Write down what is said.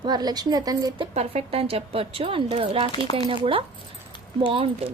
వరలక్ష్మి వ్రతానికి అయితే పర్ఫెక్ట్ అని చెప్పొచ్చు. అండ్ రాఖీకైనా కూడా బాగుంటుంది.